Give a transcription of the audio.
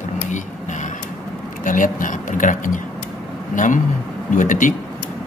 Turun lagi. Nah, kita lihat, nah pergerakannya 6, 2 detik.